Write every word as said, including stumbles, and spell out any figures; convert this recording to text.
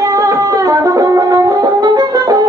(no speech)